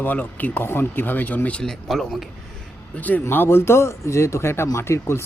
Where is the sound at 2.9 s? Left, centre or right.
Left.